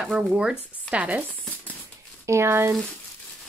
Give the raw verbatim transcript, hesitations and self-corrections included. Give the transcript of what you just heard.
Rewards status, and